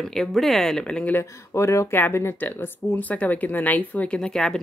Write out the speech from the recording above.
എവിടെയായാലും, അല്ലെങ്കിൽ ഓരോ ക്യാബിനറ്റ്, സ്പൂൺസൊക്കെ വെക്കുന്ന, നൈഫ് വെക്കുന്ന.